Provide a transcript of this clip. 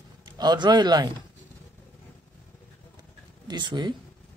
I'll draw a line this way.